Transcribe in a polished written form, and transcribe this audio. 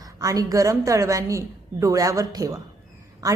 आणि गरम तळव्यांनी डोळ्यावर ठेवा. आणि